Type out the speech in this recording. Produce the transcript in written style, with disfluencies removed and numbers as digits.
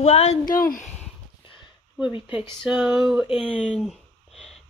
Random will be Pixel in.